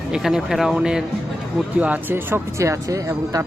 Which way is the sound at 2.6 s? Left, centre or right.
Right.